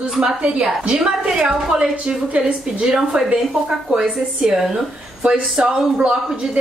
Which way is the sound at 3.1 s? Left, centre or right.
Right.